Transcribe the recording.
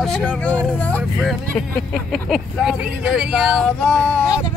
Hacia el hombre feliz, la vida está dada.